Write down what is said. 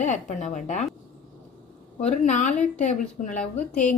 Add பண்ண வேண்டாம். ஒரு 4 டேபிள் ஸ்பூன் அளவுக்கு தேங்காய்.